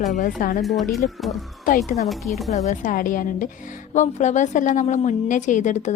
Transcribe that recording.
ഫ്ലവേഴ്സാണ്. ബോഡിയിൽ മൊത്തമായിട്ട് നമുക്ക് ഈ ഒരു ഫ്ലവേഴ്സ് ആഡ് ചെയ്യാനുണ്ട്. അപ്പം ഫ്ലവേഴ്സ് എല്ലാം നമ്മൾ മുന്നേ ചെയ്തെടുത്തത്.